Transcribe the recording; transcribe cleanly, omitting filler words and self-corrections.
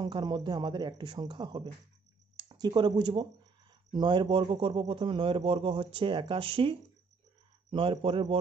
সংখ্যার মধ্যে আমাদের একটি সংখ্যা হবে। কি করে বুঝবো? 9-এর বর্গ করব প্রথমে। 9-এর বর্গ হচ্ছে 81, 9-এর পরের।